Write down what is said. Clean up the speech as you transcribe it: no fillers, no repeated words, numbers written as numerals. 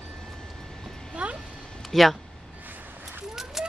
Ben? Yeah.